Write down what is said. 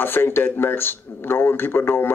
I think that Max, knowing people know.